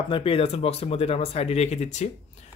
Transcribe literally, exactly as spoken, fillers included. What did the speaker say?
আপনার পেয়ে যাচ্ছেন বক্সের মধ্যে, এটা আমরা সাইডে রেখে দিচ্ছি।